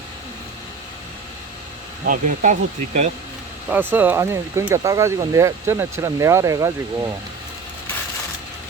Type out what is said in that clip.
아, 그냥 따서 드릴까요? 따서, 아니, 그러니까 따가지고 내 전에처럼 내알 해가지고.